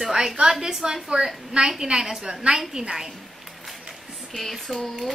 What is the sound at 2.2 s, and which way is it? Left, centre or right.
Speech, right.